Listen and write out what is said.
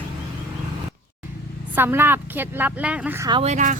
สำหรับเคล็ดลับแรกนะคะ เวลา